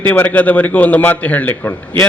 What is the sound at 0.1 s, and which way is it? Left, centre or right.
A man's voice, centre.